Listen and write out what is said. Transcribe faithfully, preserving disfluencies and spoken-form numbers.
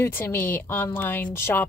New to me online shop.